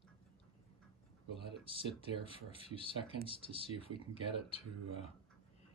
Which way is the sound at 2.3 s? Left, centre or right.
Centre.